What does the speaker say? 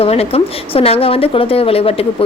வணக்கம். ஸோ நாங்கள் வந்து குலதெய்வ வழிபாட்டுக்கு.